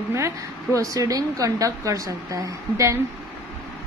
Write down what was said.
में proceeding conduct कर सकता है। Then.